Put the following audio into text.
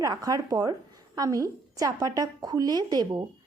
রাখার পর আমি চাপাটা খুলে দেব।